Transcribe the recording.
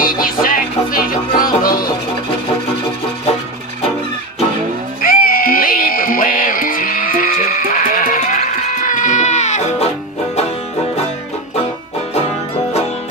Your sacrificial crumble. Leave it where it's easy to find.